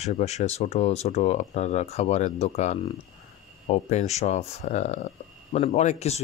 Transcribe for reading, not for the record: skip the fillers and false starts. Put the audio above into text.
আশেপাশে ছোট ছোট আপনার খাবারের দোকান, ওপেন শপ, মানে অনেক কিছু।